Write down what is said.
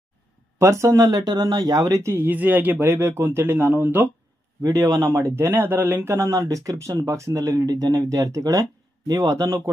Personal ಲೆಟರನ್ನು ಯಾವ ರೀತಿ ಈಸಿಯಾಗಿ ಬರೀಬೇಕು ಅಂತೇಳಿ ನಾನು ಒಂದು ವಿಡಿಯೋವನ್ನು ಮಾಡಿದ್ದೇನೆ. ಅದರ ಲಿಂಕನ್ನು ನಾನು ಡಿಸ್ಕ್ರಿಪ್ಷನ್ ಬಾಕ್ಸಿನಲ್ಲಿ ನೀಡಿದ್ದೇನೆ ವಿದ್ಯಾರ್ಥಿಗಳೇ, ನೀವು ಅದನ್ನು ಕೂಡ.